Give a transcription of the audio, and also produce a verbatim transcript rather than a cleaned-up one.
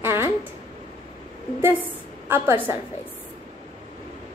and this upper surface.